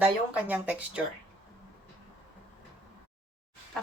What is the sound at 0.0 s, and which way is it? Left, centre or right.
Speech, centre.